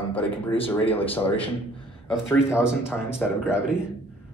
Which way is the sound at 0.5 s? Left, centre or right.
Centre.